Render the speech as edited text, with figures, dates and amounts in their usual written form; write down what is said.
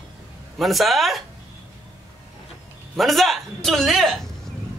मनसा मनसा सुन ले।